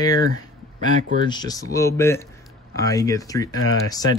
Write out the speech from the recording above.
There, backwards just a little bit. You get three set.